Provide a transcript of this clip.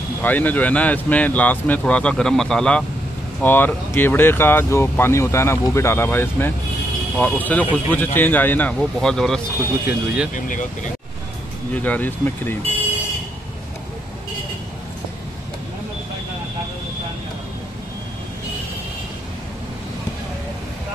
भाई ने जो है ना इसमें लास्ट में थोड़ा सा गरम मसाला और केवड़े का जो पानी होता है ना वो भी डाला भाई इसमें, और उससे जो खुशबू जो चेंज आई है ना वो बहुत ज़बरदस्त खुशबू चेंज हुई है। ये जा रही है इसमें क्रीम।